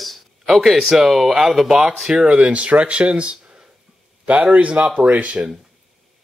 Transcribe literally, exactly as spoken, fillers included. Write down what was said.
Okay, so out of the box, here are the instructions. Batteries in operation.